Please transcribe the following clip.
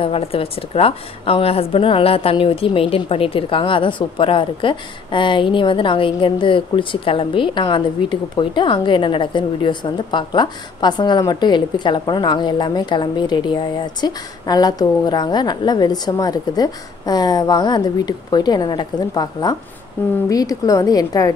வளர்த்து வச்சுருக்கிறா. அவங்க ஹஸ்பண்டும் நல்லா தண்ணி ஊற்றி மெயின்டைன் பண்ணிகிட்டு இருக்காங்க. அதான் சூப்பராக இருக்குது. இனி வந்து நாங்கள் இங்கேருந்து குளித்து கிளம்பி நாங்கள் அந்த வீட்டுக்கு போயிட்டு அங்கே என்ன நடக்குதுன்னு வீடியோஸ் வந்து பார்க்கலாம். பசங்களை மட்டும் எழுப்பி கிளப்பணும். நாங்கள் எல்லாமே கிளம்பி ரெடி ஆயாச்சு. நல்லா தூங்குறாங்க. நல்லா வெளிச்சமாக இருக்குது. வாங்க அந்த வீட்டுக்கு போயிட்டு என்ன நடக்குதுன்னு பார்க்கலாம். வீட்டுக்குள்ளே வந்து என்ட்ரு.